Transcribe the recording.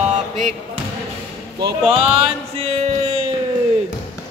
Pick. Papansin!